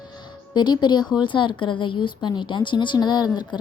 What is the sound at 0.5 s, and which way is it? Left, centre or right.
Speech, centre.